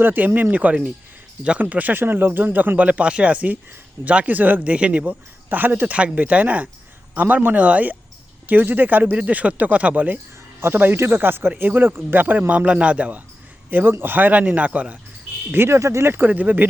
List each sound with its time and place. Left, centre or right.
0.0 s speech: right
15.5 s speech: right